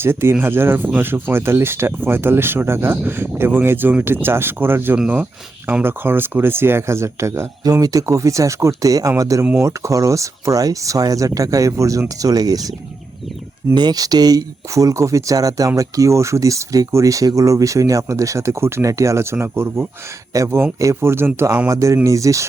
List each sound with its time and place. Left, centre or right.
0.0 s speech: right
4.9 s speech: centre; by 7.4 s right
7.6 s speech: right
13.7 s speech: right